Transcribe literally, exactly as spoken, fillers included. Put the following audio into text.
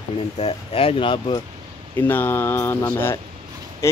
ते ए जनाब इन्ना नाम है।